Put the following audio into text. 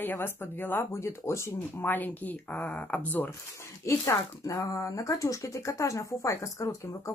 Я вас подвела, будет очень маленький обзор. Итак, на Катюшке трикотажная фуфайка с коротким рукавом.